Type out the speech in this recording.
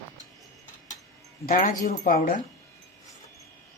ધાણા જીરું પાવડર.